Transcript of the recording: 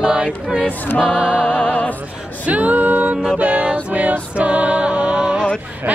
Like Christmas, soon the bells will start.